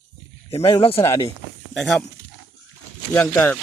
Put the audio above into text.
เห็นไหมดูลักษณะดินะครับ ยังกับ